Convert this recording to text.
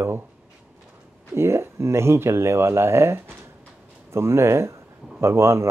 हो, ये नहीं चलने वाला है। तुमने भगवान।